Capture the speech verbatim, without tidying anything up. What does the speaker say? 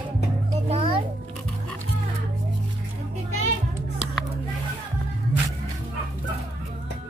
Ganon.